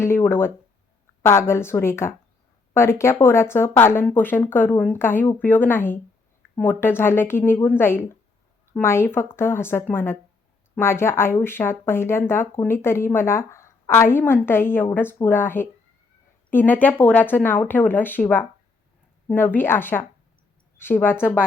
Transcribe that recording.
खिल्ली उडवत. पागल सुरेखा. परक्या पोराचं पालनपोषण करून काही उपयोग नाही. मोठं झालं की निघून जाईल. माई फक्त हसत म्हणत. माझ्या आयुष्यात पहिल्यांदा कुणीतरी मला आई म्हणतंय एवढंच पुरं आहे. तिनं त्या पोराचं नाव ठेवलं शिवा. नवी आशा. शिवाचं.